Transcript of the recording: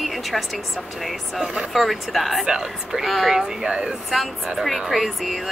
Interesting stuff today, so look forward to that. Sounds pretty crazy, guys. Sounds pretty crazy.